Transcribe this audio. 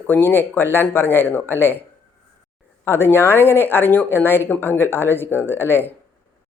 കുഞ്ഞിനെ കൊല്ലാൻ പറഞ്ഞായിരുന്നു അല്ലേ? അത് ഞാനെങ്ങനെ അറിഞ്ഞു എന്നായിരിക്കും അങ്കിൾ ആലോചിക്കുന്നത് അല്ലേ?